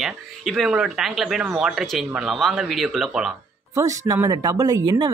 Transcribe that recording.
இப்போ இவங்களோட டேங்க்கில் போய் நம்ம வாட்டரை சேஞ்ச் பண்ணலாம். வாங்க வீடியோக்குள்ளே போகலாம். ஃபர்ஸ்ட் நம்ம இந்த டப்பில் என்ன